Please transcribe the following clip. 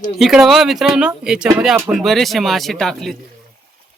इकडे बघा मित्रांनो, याच्यामध्ये आपण बरेचसे मासे टाकलेत.